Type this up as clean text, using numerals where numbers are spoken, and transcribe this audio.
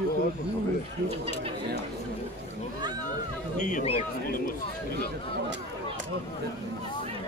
Nije.